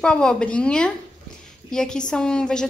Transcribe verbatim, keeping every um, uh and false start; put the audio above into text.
Abobrinha. E aqui são vegetais.